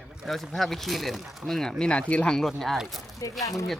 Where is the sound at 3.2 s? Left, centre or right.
Left.